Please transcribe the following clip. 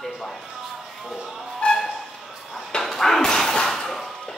One, 4.